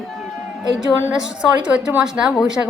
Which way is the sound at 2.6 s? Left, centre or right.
Right.